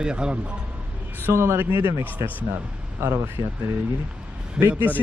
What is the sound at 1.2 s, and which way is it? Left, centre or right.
Speech, right.